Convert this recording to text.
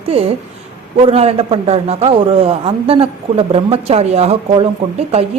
ஒரு நாள் என்ன பண்ணுறாருனாக்கா, ஒரு அந்தன குல பிரம்மச்சாரியாக கோலம் கொண்டு கையில்